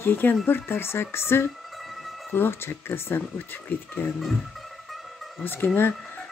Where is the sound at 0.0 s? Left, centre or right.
Left.